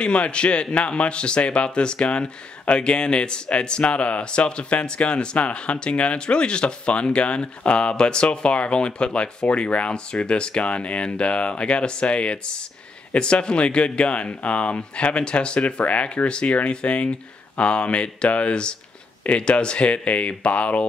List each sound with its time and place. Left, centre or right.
0.0 s speech: left
15.8 s speech: left